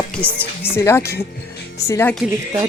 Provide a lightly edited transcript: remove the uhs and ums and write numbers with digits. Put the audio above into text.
Якість, всілякі ліхтарі.